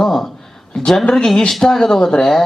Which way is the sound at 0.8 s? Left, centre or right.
Centre.